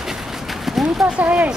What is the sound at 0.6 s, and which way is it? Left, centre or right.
Horse, centre.